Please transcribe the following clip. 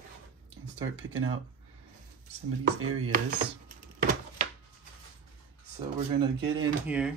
And start picking out some of these areas. So we're gonna get in here.